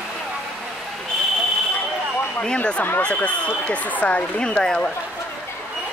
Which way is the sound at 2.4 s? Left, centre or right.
Centre.